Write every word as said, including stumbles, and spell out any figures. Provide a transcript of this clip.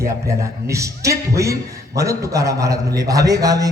आपल्याला निश्चित होईल. म्हणून तुकाराम महाराज म्हणले, भावे गावे.